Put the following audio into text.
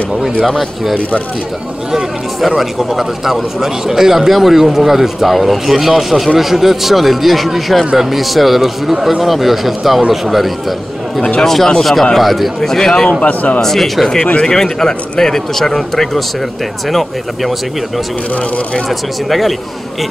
Quindi la macchina è ripartita. E ieri il Ministero ha riconvocato il tavolo sulla Riter. E l'abbiamo riconvocato il tavolo. Su nostra sollecitazione il 10 dicembre al Ministero dello Sviluppo Economico c'è il tavolo sulla Riter. Quindi non siamo scappati. Facciamo un passo avanti. Sì, certo. Perché praticamente allora, lei ha detto c'erano tre grosse vertenze, no? E l'abbiamo seguita noi come organizzazioni sindacali e